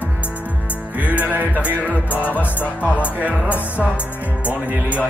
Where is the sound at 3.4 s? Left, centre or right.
Left.